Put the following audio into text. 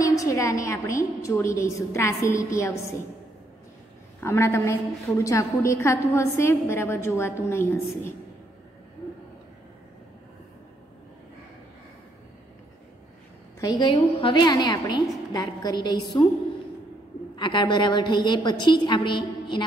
છેડાને આપણે જોડી દઈશું, ત્રાસી લીટી આવશે. હમણાં તમને થોડું ઝાંખું દેખાતું હશે, બરાબર જોવાતું નહીં હશે. થઈ ગયું. હવે આને આપણે ડાર્ક કરી દઈશું. આકાર બરાબર થઈ જાય પછી જ આપણે એના.